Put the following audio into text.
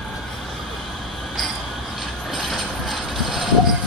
(no speech)